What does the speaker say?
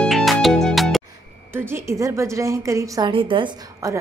तो जी इधर बज रहे हैं करीब 10:30 और।